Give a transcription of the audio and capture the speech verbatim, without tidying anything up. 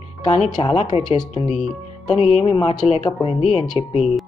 కానీ చాలా క్రై చేస్తుంది, తను ఏమీ మార్చలేకపోయింది అని చెప్పి.